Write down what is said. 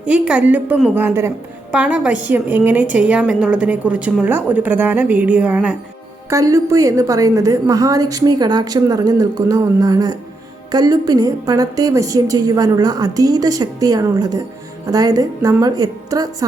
ഈ കല്ലുപ്പ് മുഖാന്തരം പണവശ്യം എങ്ങനെ ചെയ്യാമെന്നുള്ളതിനെക്കുറിച്ചുമുള്ള ഒരു പ്രധാന വീഡിയോ ആണ്. കല്ലുപ്പ് എന്ന് പറയുന്നത് മഹാലക്ഷ്മി കടാക്ഷം നിറഞ്ഞു നിൽക്കുന്ന ഒന്നാണ്. കല്ലുപ്പിന് പണത്തെ വശ്യം ചെയ്യുവാനുള്ള അതീത ശക്തിയാണുള്ളത്. അതായത് നമ്മൾ എത്ര